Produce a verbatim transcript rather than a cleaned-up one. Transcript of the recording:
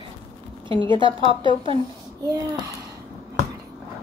Can you get that popped open? Yeah.